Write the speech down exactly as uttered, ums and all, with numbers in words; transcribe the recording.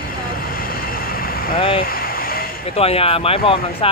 Đây, cái tòa nhà mái vòm đằng xa.